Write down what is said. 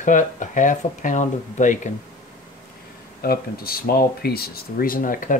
Cut a half a pound of bacon up into small pieces. The reason I cut